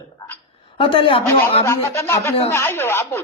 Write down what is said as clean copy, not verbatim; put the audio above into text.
হ্যাঁ, তাহলে আপনি আপনি আপনি আইও আব্বু।